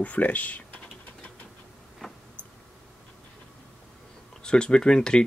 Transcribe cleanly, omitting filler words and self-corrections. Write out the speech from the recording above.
Flash. So it's between 3